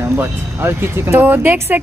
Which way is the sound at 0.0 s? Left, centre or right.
Right.